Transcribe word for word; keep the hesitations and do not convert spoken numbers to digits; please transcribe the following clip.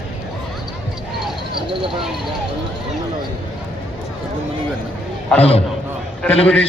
Hello, Telugu Desam.